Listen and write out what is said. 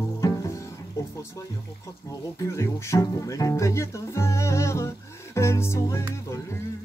Aux fossoyeurs, aux croque-morts, aux curés, aux chevaux, mais ils payaient un verre, elles sont révolues.